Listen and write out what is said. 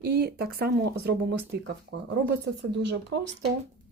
І так само зробимо з тикавкою. Робиться це дуже просто.